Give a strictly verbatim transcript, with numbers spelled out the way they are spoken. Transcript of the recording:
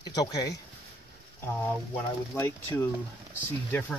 It's okay. Uh, what I would like to see different.